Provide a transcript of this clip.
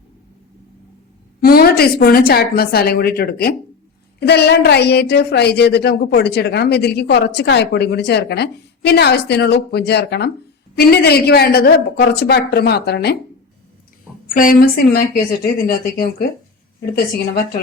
3 teaspoon chaat മസാലയും കൂടി ഇട്ട് കൊടുക്കുക. ഇതെല്ലാം ഡ്രൈ ആയിട്ട് ഫ്രൈ ചെയ്തിട്ട് നമുക്ക് പൊടിച്ചെടുക്കണം. ഇതിലേക്ക് കുറച്ച് കായപ്പൊടിയും കൂടി ചേർക്കണേ. പിന്നെ ആവശ്യത്തിനുള്ള ഉപ്പും ചേർക്കണം. പിന്നെ ഇതിലേക്ക് വേണ്ടത് കുറച്ച് ബട്ടർ മാത്രമേ. ഫ്ലെയിം സിമ്മാക്കി വെച്ചിട്ട് ഇതിന്റെ അകത്തേക്ക് നമുക്ക് എടുത്ത് വെച്ചിരിക്കുന്ന വറ്റൽ.